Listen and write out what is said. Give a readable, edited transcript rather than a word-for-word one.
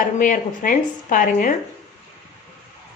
அருமையாக இருக்கும் ஃப்ரெண்ட்ஸ். பாருங்கள்.